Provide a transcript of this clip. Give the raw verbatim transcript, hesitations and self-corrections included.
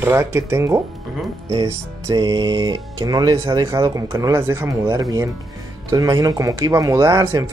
Rack que tengo, Uh-huh. este, que no les ha dejado, como que no las deja mudar bien. Entonces me imagino como que iba a mudar, se